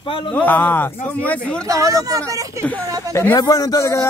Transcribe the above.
No, ah. Como es zurda, solo con... Pero es que yo no es bueno entonces que